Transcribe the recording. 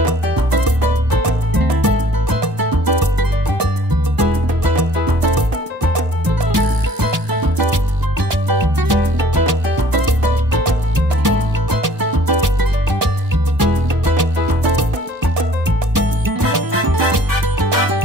(no speech)